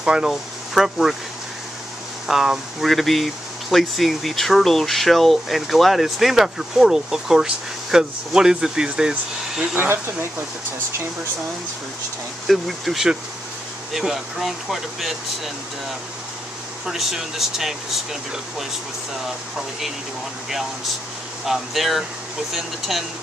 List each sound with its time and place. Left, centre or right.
0.0 s speech: centre
2.2 s speech: centre
9.8 s speech: right
12.4 s speech: centre
16.8 s speech: centre
21.5 s speech: centre